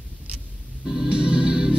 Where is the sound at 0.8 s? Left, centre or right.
Centre.